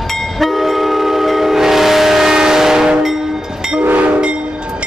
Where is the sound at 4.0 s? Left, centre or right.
Right.